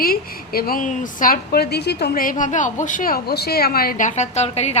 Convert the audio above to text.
এবং সার্ভ করে দিয়েছি। তোমরা এইভাবে অবশ্যই অবশ্যই আমার ডাঁটার তরকারি।